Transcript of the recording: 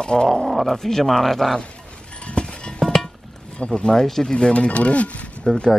Oh, dat vieze man is dat. Maar volgens mij zit hij er helemaal niet goed in. Even kijken.